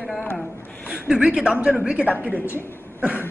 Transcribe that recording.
근데 왜 이렇게 남자는 왜 이렇게 낮게 됐지?